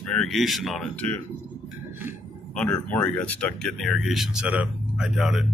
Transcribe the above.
Irrigation on it too. Wonder if Maury got stuck getting the irrigation set up. I doubt it.